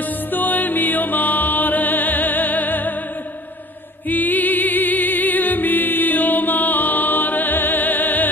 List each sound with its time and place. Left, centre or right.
0.3 s music: left
4.1 s music: left